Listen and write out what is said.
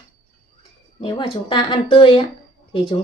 Nếu mà chúng ta ăn tươi á thì chúng